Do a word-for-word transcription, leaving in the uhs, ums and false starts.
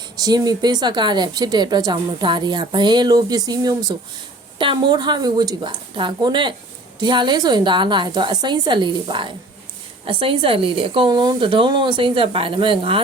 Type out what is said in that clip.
ရင်းပြီးပေးဆပ်ကြတဲ့ဖြစ်တဲ့အတွက်ကြောင့်မလို့ဒါတွေကဘယ်လိုပစ္စည်းမျိုးမဆိုတန်ဖိုးထားပြီးဝတ်ကြည့်ပါ။ဒါကိုနဲ့ဒီဟာလေးဆိုရင်ဒါလာတော့အစိမ်းစက်လေးတွေပါတယ်အစိမ်းစက်လေးတွေအကုန်လုံးတတုံးလုံးအစိမ်းစက်ပါတယ်ဒါပေမဲ့။